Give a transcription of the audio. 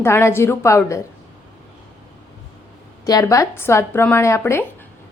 ધાણા જીરું પાવડર. ત્યારબાદ સ્વાદ પ્રમાણે આપણે